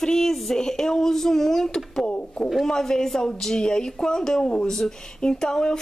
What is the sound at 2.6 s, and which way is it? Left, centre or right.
A woman's voice, centre.